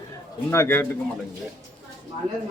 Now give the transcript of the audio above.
சொன்னா கேட்டுக்க மாட்டேங்குது.